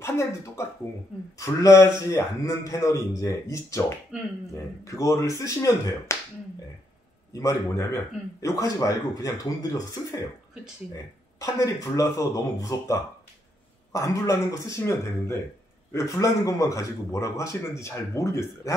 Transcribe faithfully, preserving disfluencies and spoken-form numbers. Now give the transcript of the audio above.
판넬도 똑같고 음. 불나지 않는 패널이 이제 있죠. 음. 네, 그거를 쓰시면 돼요. 음. 네, 이 말이 뭐냐면 음. 욕하지 말고 그냥 돈 들여서 쓰세요. 그치. 네, 판넬이 불나서 너무 무섭다. 안 불나는 거 쓰시면 되는데 왜 불나는 것만 가지고 뭐라고 하시는지 잘 모르겠어요.